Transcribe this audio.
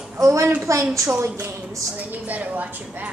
Or when I'm playing trolley games. Well, then you better watch your back.